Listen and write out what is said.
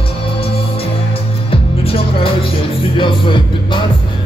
Ну чё, короче, я сидел свои 15.